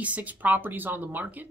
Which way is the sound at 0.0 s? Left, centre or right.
Right.